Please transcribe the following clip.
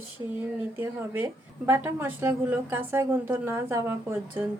কষিয়ে নিতে হবে। বাটা মশলাগুলো কাঁচা গন্ধ না যাওয়া পর্যন্ত।